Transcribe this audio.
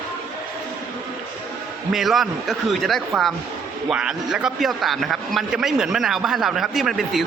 เมลอนก็คือจะได้ความหวานแล้วก็เปรี้ยวตามนะครับ มันจะไม่เหมือนมะนาวบ้านเรานะครับ ที่มันเป็นสี